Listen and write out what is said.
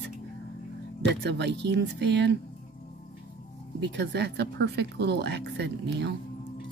That's a Vikings fan, because that's a perfect little accent nail.